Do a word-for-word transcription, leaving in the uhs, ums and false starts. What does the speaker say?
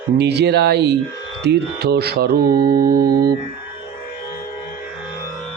নিজেরাই তীর্থস্বরূপ।